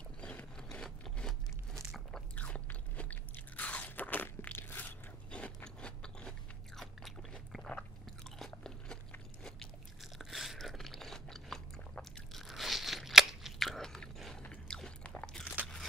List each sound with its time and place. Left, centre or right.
0.2 s a sound: centre
2.1 s biting: centre
6.8 s chewing: centre
10.1 s biting: centre